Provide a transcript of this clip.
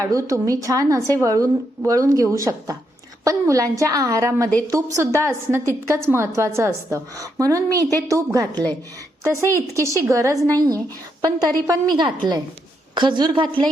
लाडू तुम्ही छान असे वळून वळून घेऊ शकता. पण मुलांच्या आहारामध्ये तूपसुद्धा असणं तितकंच महत्त्वाचं असतं, म्हणून मी इथे तूप घातलंय. तसे इतकीशी गरज नाहीये, पण तरी पण मी घातलंय. खजूर घातलंय.